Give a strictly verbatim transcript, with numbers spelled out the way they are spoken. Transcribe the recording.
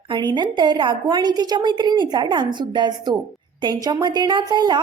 आणि नंतर राघू आणि तिच्या मैत्रिणीचा डान्स सुद्धा असतो. त्यांच्यामध्ये नाचायला.